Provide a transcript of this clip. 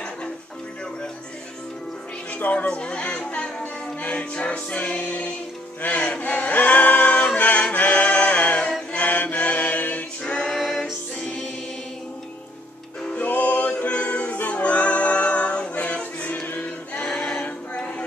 We know that. Start over. Nature sing, and heaven and heaven and nature sing. Joy to the world with youth and